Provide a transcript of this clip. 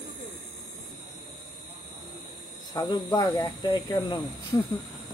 সাধক বাগ 1:51।